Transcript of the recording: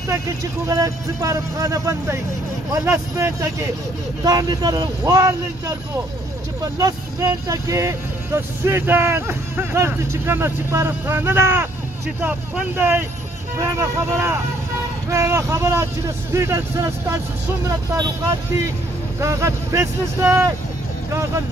کې چې کومه سفارتخانه بند دی په 10 منټه کې، دا مې در وارننګ درکو چې په 10 منټه کې د سویډن دلته چې کومه سفارتخانه ده چې دا بند دی. دویمه خبره چې د سویډن سره ستاسو څومره تعلقات دي، که هغه بزنس دی، که هغه.